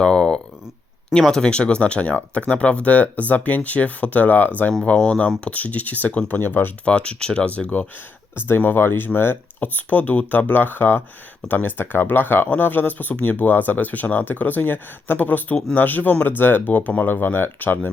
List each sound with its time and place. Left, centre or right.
0.0 s a sound: centre
1.2 s speech: centre; by 4.7 s left
4.8 s speech: centre
5.5 s speech: left
6.8 s speech: centre
8.4 s speech: left